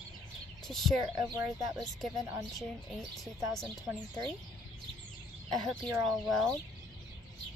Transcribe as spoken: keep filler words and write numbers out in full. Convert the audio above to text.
To share a word that was given on June eighth, two thousand twenty-three. I hope you're all well.